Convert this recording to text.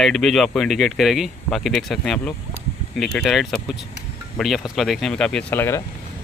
Light भी है जो आपको इंडिकेट करेगी। बाकी देख सकते हैं आप लोग इंडिकेटर लाइट सब कुछ बढ़िया फर्स्ट क्लास, देखने में काफ़ी अच्छा लग रहा है।